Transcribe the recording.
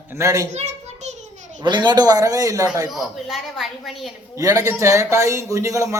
എന്നാടി ഇവളിങ്ങോട്ട് വരവേ ഇല്ല കേട്ടോ. ഇപ്പൊ പിള്ളേരെ വഴിപണിയല്ലേ. ഈ ഇടയ്ക്ക് ചേട്ടായിയും കുഞ്ഞുങ്ങളും.